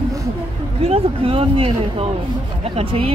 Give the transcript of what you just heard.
그래서 그 언니에 대해서 약간 제2